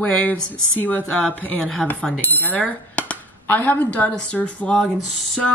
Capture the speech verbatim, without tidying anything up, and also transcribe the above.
Waves, see what's up, and have a fun day together. I haven't done a surf vlog in so